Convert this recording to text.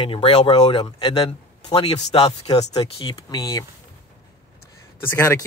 Canyon Railroad, and then plenty of stuff just to keep me, just to kind of